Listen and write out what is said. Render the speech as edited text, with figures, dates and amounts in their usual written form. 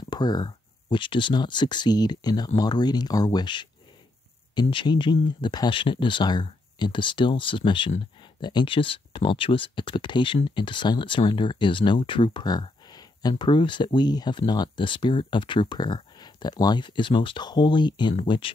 Prayer which does not succeed in moderating our wish, in changing the passionate desire into still submission, the anxious, tumultuous expectation into silent surrender, is no true prayer, and proves that we have not the spirit of true prayer, that life is most holy in which